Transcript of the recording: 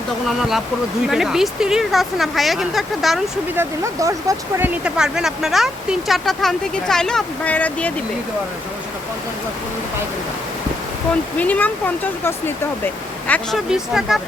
তখন আমরা লাভ করবো 2 মানে টাকা। 20-30 গজ না ভাইয়া, কিন্তু একটা দারুণ সুবিধা দিল, 10 গজ করে নিতে পারবেন আপনারা। 3-4টা থান থেকে চাইলেও ভাইয়ারা দিয়ে দিবে। নিতে পারবেন, সমস্যা না। 50 গজ পর্যন্ত পাইকারি দাম। মিনিমাম 50 গজ নিতে হবে। 120 টাকা।